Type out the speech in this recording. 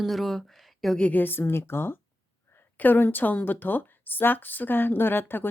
으로 여기겠습니까? 결혼 처음부터 싹수가 노랗다고.